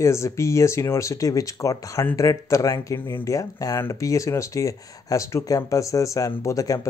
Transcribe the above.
Is PES University, which got 100th rank in India, and PES University has two campuses, and both the campuses.